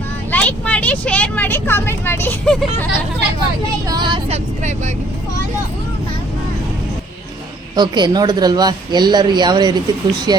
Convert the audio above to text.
Like ಮಾಡಿ, share ಮಾಡಿ, comment ಮಾಡಿ, ಸಬ್ಸ್ಕ್ರೈಬ್ ಆಗಿ. ಓಕೆ, ನೋಡಿದ್ರಲ್ವಾ ಎಲ್ಲರೂ ಯಾವ ರೀತಿ ಖುಷಿಯಾಗಿ.